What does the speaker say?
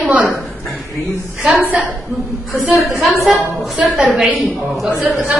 مرة. Increase. خمسة، خسرت 5 وخسرت 40، يبقى خسرت.